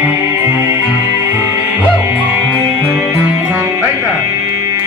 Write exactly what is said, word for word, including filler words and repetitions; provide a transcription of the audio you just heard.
Venga.